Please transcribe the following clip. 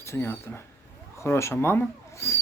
Цуценятами. Хороша мама.